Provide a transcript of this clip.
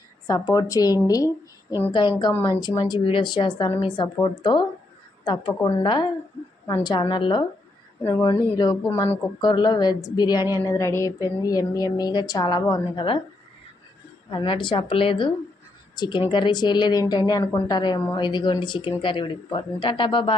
Support చేయండి. ఇంకా ఇంకా మంచి మంచి వీడియోస్ చేస్తాను మీ సపోర్ట్తో తప్పకుండా మన ఛానల్లో. ఇదిగోండి, ఈలోపు మన కుక్కర్లో వెజ్ బిర్యానీ అనేది రెడీ అయిపోయింది. ఎమ్మీ ఎమ్మీగా చాలా బాగుంది కదా. అన్నట్టు చెప్పలేదు, చికెన్ కర్రీ చేయలేదు ఏంటండి అనుకుంటారేమో. ఇదిగోండి చికెన్ కర్రీ ఉడికిపోతుంది. టాటా బాబా.